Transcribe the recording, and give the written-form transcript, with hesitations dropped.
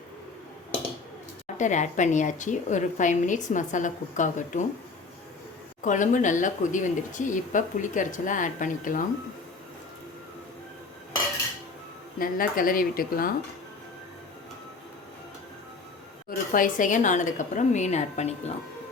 Water add பண்ணியாச்சு. ஒரு 5 minutes masala cook ஆகட்டும். குழம்பு நல்லா கொதி வந்துடுச்சு. இப்போ புளிக்கரைச்சலை ஆட் பண்ணிக்கலாம். நல்லா கிளறி விட்டுக்கலாம். ஒரு 5 செகண்ட் ஆனதுக்கப்புறம் மீன் ஆட் பண்ணிக்கலாம்.